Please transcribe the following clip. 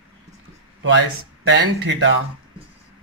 Twice tan theta.